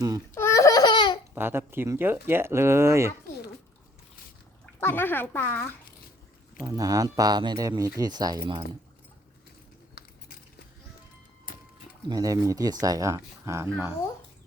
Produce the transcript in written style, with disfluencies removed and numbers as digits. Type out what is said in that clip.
ปลาทับทิมเยอะแยะเลย ทับทิมป้อนอาหารปลา ปลาอาหารปลาไม่ได้มีที่ใส่มานะไม่ได้มีที่ใส่อาหารมา เอา